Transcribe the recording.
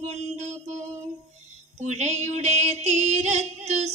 കൊണ്ടുപോയി പുഴയുടെ തീരത്തു.